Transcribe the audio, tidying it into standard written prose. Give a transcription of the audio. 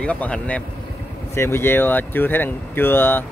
Góc màn hình anh em xem video chưa thấy đăng chưa.